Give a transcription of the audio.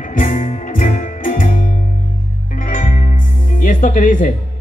¿Y esto qué dice?